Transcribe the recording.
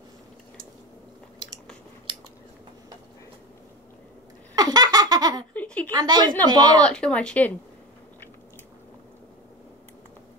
She keeps putting the ball up to my chin.